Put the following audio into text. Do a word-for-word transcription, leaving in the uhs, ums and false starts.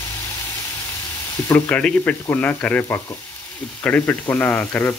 ఇప్పుడు కడిగి పెట్టుకున్న కరివేపాకు, కడిగి పెట్టుకున్న కరివేపాకు.